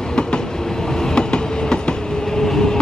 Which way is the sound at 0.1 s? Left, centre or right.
Left.